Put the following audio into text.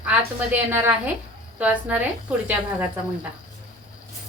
आतमध्ये येणार आहे तो असणार आहे पुढच्या भागाचा मुंडा.